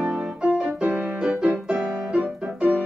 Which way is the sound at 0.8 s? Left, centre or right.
Right.